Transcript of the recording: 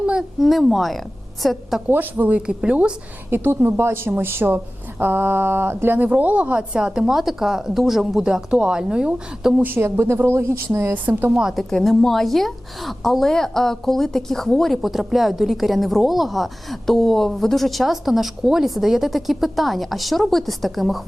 Немає. Це також великий плюс. І тут ми бачимо, що для невролога ця тематика дуже буде актуальною, тому що якби неврологічної симптоматики немає, але коли такі хворі потрапляють до лікаря-невролога, то ви дуже часто на школі задаєте такі питання: а що робити з такими